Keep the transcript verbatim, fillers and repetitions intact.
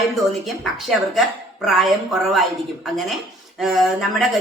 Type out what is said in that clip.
തോന്നിക്കും, പക്ഷെ അവർക്ക് പ്രായം കുറവായിരിക്കും. അങ്ങനെ നമ്മുടെ.